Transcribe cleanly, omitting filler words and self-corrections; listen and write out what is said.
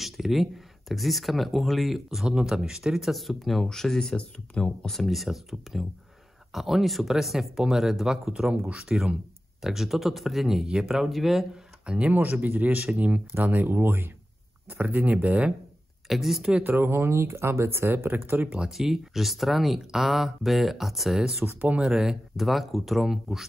4, tak získame uhly s hodnotami 40 stupňov, 60 stupňov, 80 stupňov. A oni sú presne v pomere 2 ku 3 ku 4. Takže toto tvrdenie je pravdivé a nemôže byť riešením danej úlohy. Tvrdenie B. Existuje trojuholník ABC, pre ktorý platí, že strany A, B a C sú v pomere 2 ku 3 ku 4.